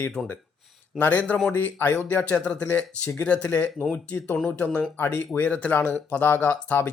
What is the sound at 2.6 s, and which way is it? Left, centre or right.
Speech, left.